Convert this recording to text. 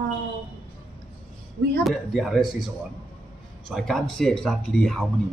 We have The arrest is on, so I can't say exactly how many.